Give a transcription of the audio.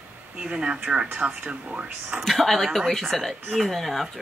Even after a tough divorce. I like the way she said that. Even after.